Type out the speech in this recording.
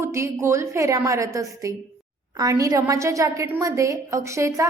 भोवती गोल फेऱ्या मारत असते आणि रमाच्या जॅकेटमध्ये अक्षयचा.